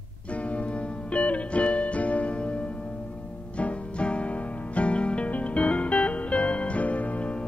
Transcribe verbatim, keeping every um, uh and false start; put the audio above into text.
(no speech)